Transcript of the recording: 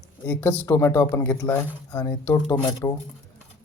एकच टोमॅटो आपण घेतला आहे आणि तो टोमॅटो.